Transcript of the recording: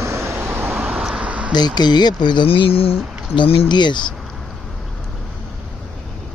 Desde que llegué, pues 2010.